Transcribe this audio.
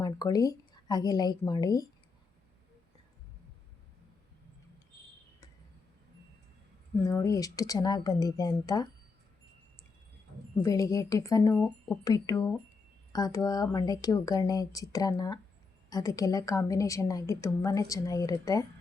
ಮಾಡ್ಕೊಳ್ಳಿ, ಹಾಗೆ ಲೈಕ್ ಮಾಡಿ. ನೋಡಿ ಎಷ್ಟು ಚೆನ್ನಾಗಿ ಬಂದಿದೆ ಅಂತ. ಬೆಳಿಗ್ಗೆ ಟಿಫನ್ನು ಉಪ್ಪಿಟ್ಟು ಅಥವಾ ಮಂಡಕ್ಕಿ ಒಗ್ಗರಣೆ, ಚಿತ್ರಾನ್ನ ಅದಕ್ಕೆಲ್ಲ ಕಾಂಬಿನೇಷನ್ ಆಗಿ ತುಂಬಾ ಚೆನ್ನಾಗಿರುತ್ತೆ.